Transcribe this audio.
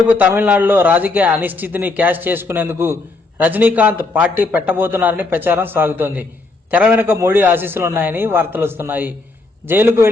తమిళనాడులో రాజకీయ అనిశ్చితిని క్యాష్ చేసుకునేందుకు రజనీకాంత్ పార్టీ పెట్టబోతున్నారని ప్రచారం సాగుతోంది. తెర వెనుక మోడీ ఆశీస్సులున్నాయని వార్తలొస్తున్నాయి. జైలుకు.